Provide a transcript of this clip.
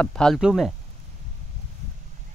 फालतू में।